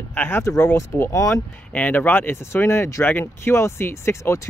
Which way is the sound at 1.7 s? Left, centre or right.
Left.